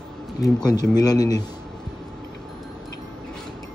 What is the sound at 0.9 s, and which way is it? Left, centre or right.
Speech, centre.